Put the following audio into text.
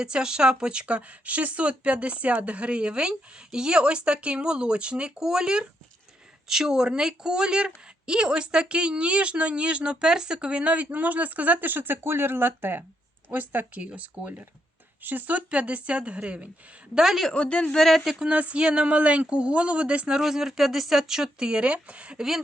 Ця шапочка 650 гривень. Є ось такий молочний колір, чорний колір і ось такий ніжно-ніжно-персиковий, навіть можна сказати, що це колір лате. Ось такий ось колір. 650 гривень. Далі один беретик у нас є на маленьку голову, десь на розмір 54. Він